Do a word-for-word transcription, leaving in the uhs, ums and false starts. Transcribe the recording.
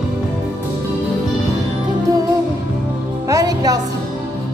Här, Niklas.